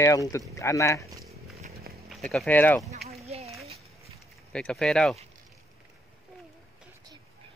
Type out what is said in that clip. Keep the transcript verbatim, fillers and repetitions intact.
Ông ăn à? Cây cà phê đâu? Cây cà phê đâu?